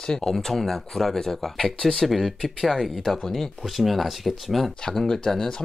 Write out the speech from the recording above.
엄청난 구라 베젤과 171ppi이다 보니 보시면 아시겠지만 작은 글자는